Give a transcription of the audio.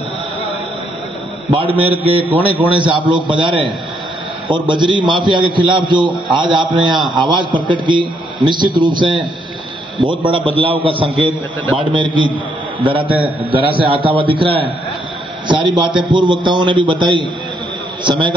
बाड़मेर के कोने कोने से आप लोग पधारे और बजरी माफिया के खिलाफ जो आज आपने यहाँ आवाज प्रकट की, निश्चित रूप से बहुत बड़ा बदलाव का संकेत बाड़मेर की धरा से आता हुआ दिख रहा है। सारी बातें पूर्व वक्ताओं ने भी बताई। समय।